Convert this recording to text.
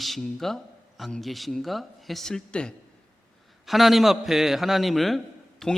계신가 안 계신가 했을 때 하나님 앞에 하나님을